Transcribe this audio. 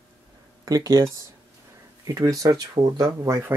Click yes. It will search for the Wi-Fi.